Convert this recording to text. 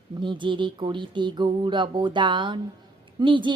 নিজেরে করিতে গৌরবদান, নিজে।